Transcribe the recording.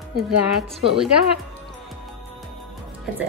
That's what we got. It's